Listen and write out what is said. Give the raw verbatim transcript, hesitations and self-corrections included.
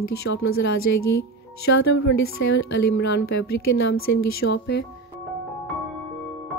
इनकी शॉप नज़र आ जाएगी। Shop number twenty seven Ali Imran fabric के नाम से इनकी शॉप है।